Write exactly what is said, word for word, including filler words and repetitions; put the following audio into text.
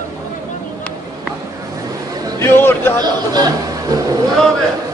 Bir orada hadi.